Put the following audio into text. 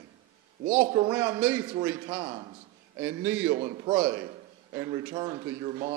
Walk around me 3 times and kneel and pray and return to your